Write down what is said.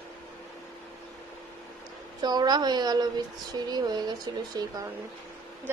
চওড়া হয়ে গেল, বিচ্ছিরি হয়ে গেছিলো সেই কারণে।